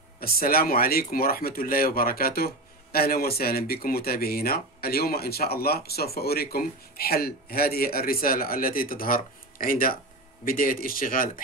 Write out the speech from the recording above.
السلام عليكم ورحمة الله وبركاته. أهلا وسهلا بكم متابعينا. اليوم إن شاء الله سوف أريكم حل هذه الرسالة التي تظهر عند بداية اشتغال.